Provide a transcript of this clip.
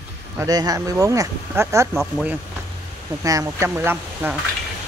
Là D24 nha, SS 1 1115 là.